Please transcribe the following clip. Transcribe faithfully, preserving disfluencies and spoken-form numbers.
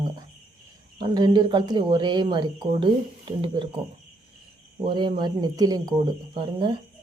ஆனால் ரெண்டு பேர் கழுத்துலையும் ஒரே மாதிரி கோடு, ரெண்டு பேருக்கும் ஒரே மாதிரி நெத்திலையும் கோடு பாருங்கள்.